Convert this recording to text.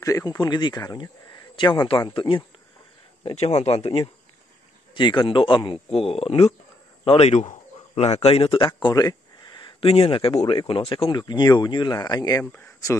Rễ không phun cái gì cả đâu nhé. Treo hoàn toàn tự nhiên. Đấy, treo hoàn toàn tự nhiên. Chỉ cần độ ẩm của nước nó đầy đủ là cây nó tự ác có rễ. Tuy nhiên là cái bộ rễ của nó sẽ không được nhiều như là anh em sử.